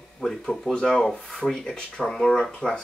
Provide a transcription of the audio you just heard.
With the proposal of free extramural class.